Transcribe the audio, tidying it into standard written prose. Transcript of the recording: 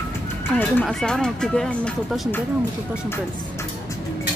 هذوما اسعارهم ابتداء من 13 درهم و 13 فلس.